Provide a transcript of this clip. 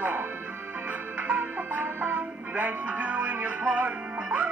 Thanks for doing your part.